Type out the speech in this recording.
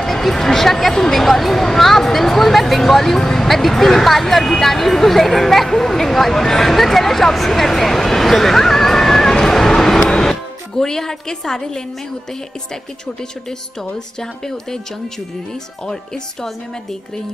कि तृषा क्या तुम बंगाली हो? हाँ बिल्कुल मैं बंगाली हूँ। मैं दिखती नेपाली और भूटानी हूँ लेकिन मैं हूँ बंगाली। तो चलो शॉपिंग करते हैं। चले। गोरियाहाट के सारे लेन में होते हैं इस टाइप के छोटे छोटे स्टॉल्स जहाँ पे होते हैं जंक ज्वेलरीज। और इस स्टॉल में मैं देख रही